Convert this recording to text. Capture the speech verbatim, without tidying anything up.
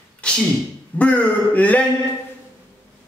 Ki, bülent.